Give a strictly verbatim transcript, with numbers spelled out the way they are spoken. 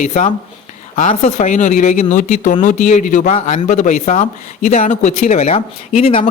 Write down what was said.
പൈസ. R S S ഫൈവിന് ഒരു കിലോയ്ക്ക് നൂറ്റി തൊണ്ണൂറ്റിയേഴ് രൂപ അൻപത് പൈസ. ഇതാണ് കൊച്ചിയിലെ വില. ഇനി നമുക്ക്.